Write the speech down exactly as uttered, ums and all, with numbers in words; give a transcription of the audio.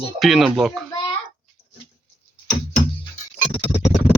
Піноблок.